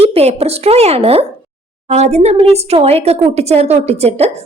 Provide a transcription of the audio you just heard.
ഈ പേപ്പർ സ്ട്രോയാണ്. ആദ്യം നമ്മൾ ഈ സ്ട്രോയൊക്കെ കൂട്ടിച്ചേർത്ത് ഒട്ടിച്ചിട്ട്